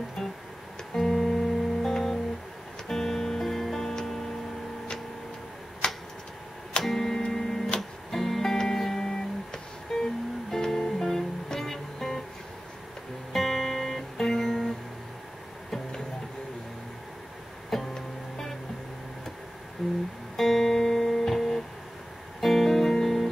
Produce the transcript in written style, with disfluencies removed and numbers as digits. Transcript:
(no speech)